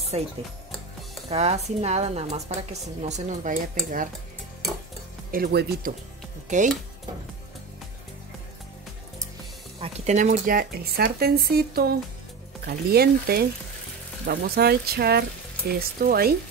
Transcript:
Aceite, casi nada, nada más para que no se nos vaya a pegar el huevito, ¿ok? Aquí tenemos ya el sartencito caliente. Vamos a echar esto ahí.